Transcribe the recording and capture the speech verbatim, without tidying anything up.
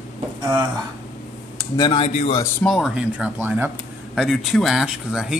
Uh, then I do a smaller hand trap lineup. I do two Ash because I hate